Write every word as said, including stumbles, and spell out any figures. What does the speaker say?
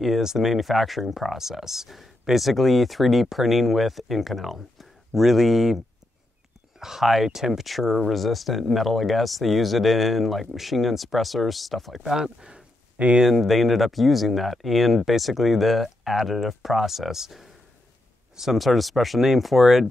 is the manufacturing process. Basically three D printing with Inconel. Really high temperature resistant metal, I guess. They use it in like machine gun suppressors, stuff like that. And they ended up using that and basically the additive process. Some sort of special name for it.